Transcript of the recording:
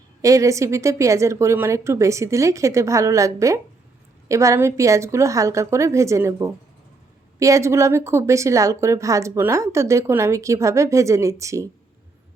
এই রেসিপিতে পেঁয়াজের পরিমাণ একটু বেশি দিলে খেতে ভালো লাগবে। এবার আমি পেঁয়াজগুলো হালকা করে ভেজে নেব। পেঁয়াজগুলো আমি খুব বেশি লাল করে ভাজবো না। তো দেখুন আমি কিভাবে ভেজে নিচ্ছি।